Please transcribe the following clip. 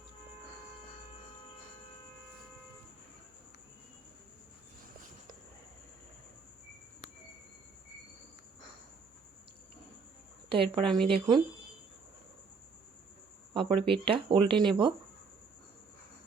তো এরপর আমি দেখুন অপর পিঠটা উল্টে নেব।